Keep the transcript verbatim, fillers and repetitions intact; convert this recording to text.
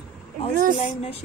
How's life?